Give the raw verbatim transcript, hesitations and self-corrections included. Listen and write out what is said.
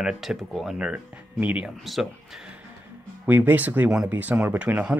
A typical inert medium. So we basically want to be somewhere between a hundred.